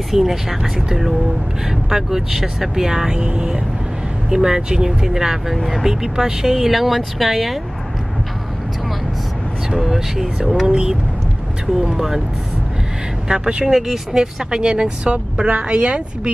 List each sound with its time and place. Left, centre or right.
0.1 s speech: centre
6.1 s speech: centre
9.8 s speech: centre
10.7 s a woman's voice: right
13.3 s a woman's voice: right